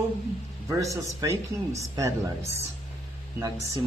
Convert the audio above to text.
Versus fake news peddlers. Nagsimula.